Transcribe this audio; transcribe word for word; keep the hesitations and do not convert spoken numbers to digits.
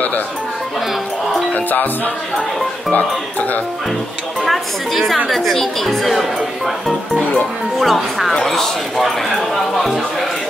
的，嗯，很扎实。把这个，它实际上的基底是乌龙乌龙茶，我很喜欢呢。